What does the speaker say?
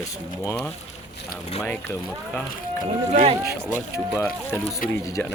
Semua mai ke Mekah kalau boleh, insya-Allah cuba telusuri jejak.